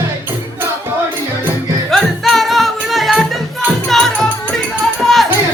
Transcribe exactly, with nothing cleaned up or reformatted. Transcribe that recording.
எடுத்தாரோ விளையாட்டில் காத்தாரோ புலிகாரோ.